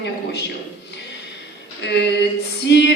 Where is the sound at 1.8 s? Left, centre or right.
Left.